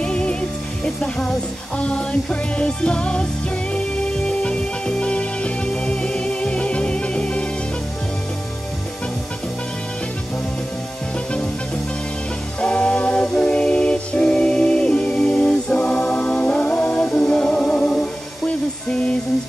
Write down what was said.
It's the house on Christmas Street. Every tree is all aglow with the season's.